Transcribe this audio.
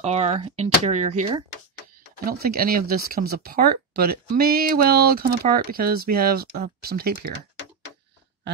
Our interior here. I don't think any of this comes apart, but it may well come apart because we have some tape here. I